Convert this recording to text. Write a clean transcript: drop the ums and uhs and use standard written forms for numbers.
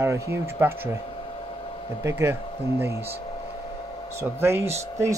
Are a huge battery. They're bigger than these. So these